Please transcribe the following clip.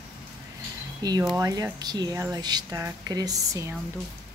E olha que ela está crescendo.